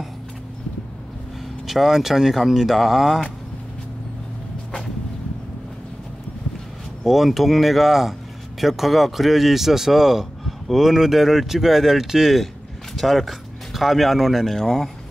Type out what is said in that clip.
천천히 갑니다. 온 동네가 벽화가 그려져 있어서 어느 데를 찍어야 될지 잘 감이 안 오네요.